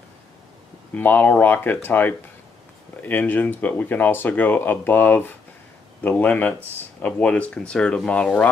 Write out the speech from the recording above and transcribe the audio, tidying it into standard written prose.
Model rocket type engines, but we can also go above the limits of what is considered a model rocket.